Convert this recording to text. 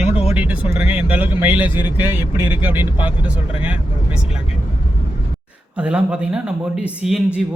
மட்டும் ஓட்டிகிட்டு சொல்கிறேங்க, எந்த அளவுக்கு மைலேஜ் இருக்குது, எப்படி இருக்குது அப்படின்னு பார்த்துட்டு சொல்கிறேங்க. அப்புறம் பேசிக்கலாங்க. அதெல்லாம் பார்த்தீங்கன்னா நம்ம வண்டி சிஎன்ஜி.